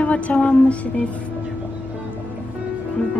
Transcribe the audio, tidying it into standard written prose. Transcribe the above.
れは茶碗蒸しです。これが。